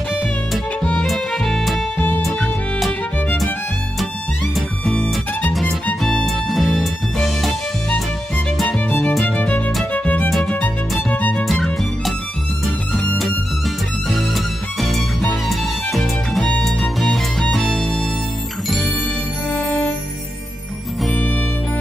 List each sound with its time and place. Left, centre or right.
1.0 s music: centre
2.0 s music: left
2.2 s music: centre
5.5 s music: centre
9.3 s music: left
9.9 s music: left
11.4 s music: centre
14.1 s music: centre
19.5 s music: left